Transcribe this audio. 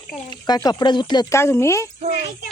काय कपडे धुतलेत काय तुम्ही?